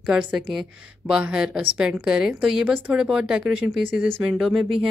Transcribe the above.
कर सकें, बाहर स्पेंड करें। तो ये बस थोड़े बहुत डेकोरेशन पीसेस इस विंडो में भी हैं।